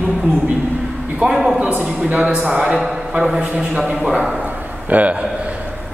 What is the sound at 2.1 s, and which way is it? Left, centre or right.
A man's voice, right.